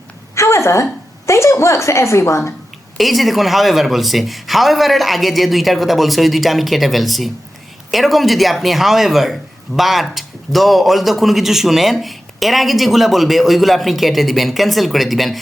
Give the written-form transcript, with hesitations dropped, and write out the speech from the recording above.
However, they don't work for everyone. এই যে দেখুন, হাউএভার বলছে, হাউএভারের আগে যে দুইটার কথা বলছে ওই দুইটা আমি কেটে ফেলছি। এরকম যদি আপনি হাউএভার, বাট, দো, অলদো কোনো কিছু শুনেন, এর আগে যেগুলো বলবে ওইগুলো আপনি কেটে দিবেন, ক্যান্সেল করে দিবেন।